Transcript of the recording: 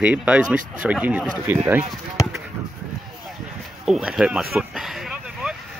Here, Bo's missed, sorry, Junior's missed a few today. Oh, that hurt my foot.